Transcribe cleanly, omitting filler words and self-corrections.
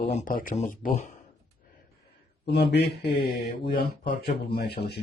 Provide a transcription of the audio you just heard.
Olan parçamız bu. Buna bir uyan parça bulmaya çalışacağım.